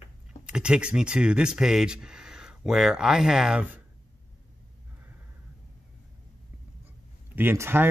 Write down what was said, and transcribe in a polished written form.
It takes me to this page where I have the entire